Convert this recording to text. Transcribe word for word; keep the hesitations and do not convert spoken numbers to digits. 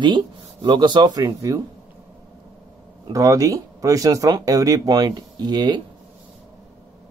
The locus of front view. Draw the projections from every point A.